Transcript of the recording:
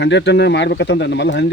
100 ton ಮಾಡ್ಬೇಕಂತಂದ್ರೆ ನಮ್ಮೆಲ್ಲ.